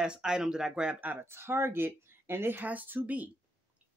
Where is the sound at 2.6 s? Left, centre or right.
Right.